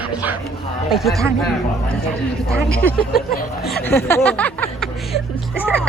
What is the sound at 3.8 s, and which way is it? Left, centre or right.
Speech, centre.